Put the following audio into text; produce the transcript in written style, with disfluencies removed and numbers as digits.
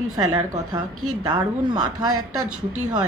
ফেলার কথা। কি দারুণ মাথায় একটা ঝুঁটি হয়।